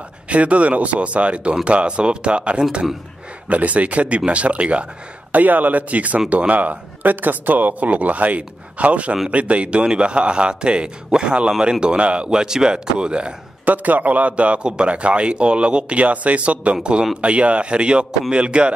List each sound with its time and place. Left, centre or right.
0.3 s speech: right
5.3 s a man's voice: right
13.7 s a man's voice: right